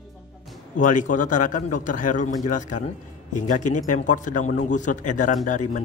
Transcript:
Wali Kota Tarakan Dr. Hairul menjelaskan, hingga kini Pemkot sedang menunggu surat edaran dari.